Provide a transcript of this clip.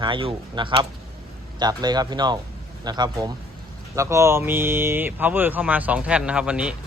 หาอยู่นะครับ จัดเลยครับพี่น้องนะครับผม แล้วก็มี power เข้ามา 2 แท่นนะครับวันนี้